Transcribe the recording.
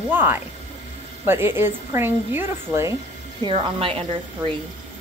Why, but it is printing beautifully here on my Ender 3.